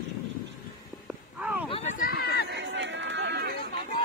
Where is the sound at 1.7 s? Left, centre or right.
Left.